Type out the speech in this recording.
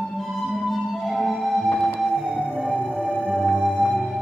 (no speech)